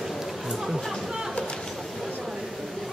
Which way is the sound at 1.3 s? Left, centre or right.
Left.